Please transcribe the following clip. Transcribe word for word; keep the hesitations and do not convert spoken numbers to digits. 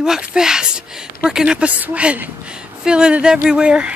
Walk fast, working up a sweat, feeling it everywhere.